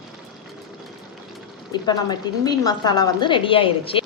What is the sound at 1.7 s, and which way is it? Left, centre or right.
A woman's voice, centre.